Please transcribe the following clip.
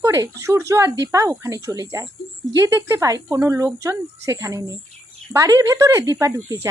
করে সূর্য আর দীপা ওখানে চলে যায়। গিয়ে দেখতে পায় কোনো লোকজন সেখানে নেই। বাড়ির ভেতরে দীপা ঢুকে যায়।